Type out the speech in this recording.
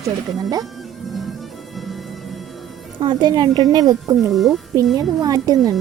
കൊടുക്കുന്നുണ്ട്. ആദ്യം രണ്ടെണ്ണേ വെക്കുന്നുള്ളൂ, പിന്നെ അത് മാറ്റുന്നുണ്ട്.